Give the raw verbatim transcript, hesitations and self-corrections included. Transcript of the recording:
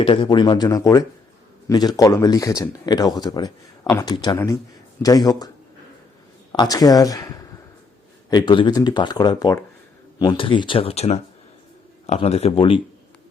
এটাকে পরিমার্জনা করে নিজের কলমে লিখেছেন, এটাও হতে পারে, আমার ঠিক জানা নেই। যাই হোক, আজকে আর এই প্রতিবেদনটি পাঠ করার পর মন থেকে ইচ্ছা করছে না আপনাদেরকে বলি।